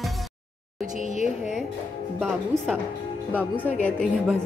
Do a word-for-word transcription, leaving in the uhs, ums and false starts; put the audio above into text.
जी ये है बाबूसा, बाबूसा कहते हैं।